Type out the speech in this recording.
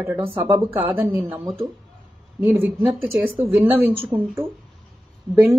పెట్టడం సబబు కాదని నేను నమ్ముతూ, నేను విజ్ఞప్తి చేస్తూ విన్నవించుకుంటూ.